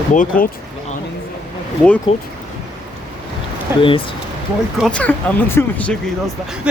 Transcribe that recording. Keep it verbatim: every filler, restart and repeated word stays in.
Boykot. Boykot. Enes. Boykot. Anladın mı şakayı dostlar?